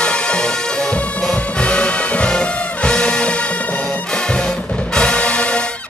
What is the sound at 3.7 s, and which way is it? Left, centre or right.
Music, centre.